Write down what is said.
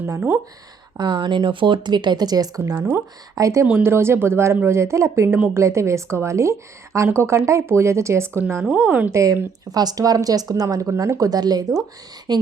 నేను fourth week అయితే చేసుకున్నాను. అయితే ముందు రోజే బుధవారం రోజు అయితే ఇలా పిండి ముగ్గులు అయితే వేసుకోవాలి. అనుకోకుండా ఈ పూజ అయితే చేసుకున్నాను. అంటే ఫస్ట్ వారం చేసుకుందాం అనుకున్నాను, కుదరలేదు.